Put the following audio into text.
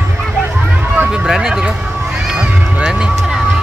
Tapi berani tuh kok. Hah? Berani.